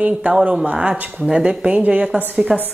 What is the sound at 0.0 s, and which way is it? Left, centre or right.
A woman's voice, right.